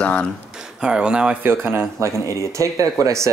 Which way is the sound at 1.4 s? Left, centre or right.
Right.